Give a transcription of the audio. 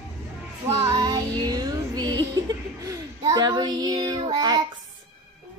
T U V W X.